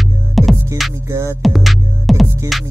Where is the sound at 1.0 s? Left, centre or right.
Right.